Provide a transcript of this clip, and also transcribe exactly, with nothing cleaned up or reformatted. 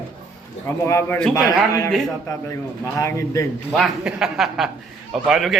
Kamukha mo rin. Super hangin din. Sa tatay mo. Mahangin din. Ba? O paano guys?